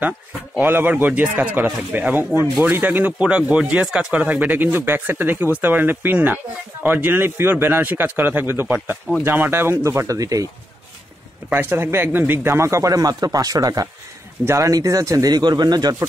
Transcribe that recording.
All over gorgeous কাজ করা থাকবে এবং বডিটা কিন্তু পুরো গর্জিয়াস কাজ করা থাকবে। এটা কিন্তু ব্যাক সাইডটা দেখে বুঝতে পারেন পিন না, অরিজিনালি পিওর বেনারসি কাজ করা থাকবে দোপাট্টা, জামাটা এবং দোপাট্টা দুইটাই। প্রাইসটা থাকবে একদম বিগ ধামাকা অফারে মাত্র 500 টাকা। যারা নিতে যাচ্ছেন দেরি করবেন না, ঝটপট।